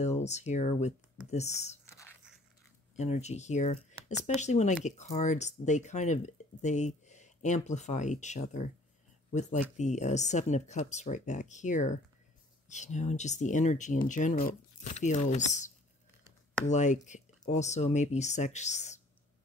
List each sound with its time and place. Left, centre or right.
0.0 s speech: left
1.9 s a sound: centre
3.0 s speech: left